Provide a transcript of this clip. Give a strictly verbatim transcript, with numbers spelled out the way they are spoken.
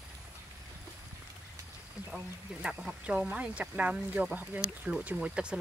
បងប្អូនយើងដាក់ប្រហុកចូលមកយើងចាប់ដើមយកប្រហុកយើងជ្រលក់ជាមួយទឹក។